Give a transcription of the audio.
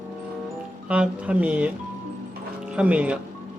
ถ้ามีอะ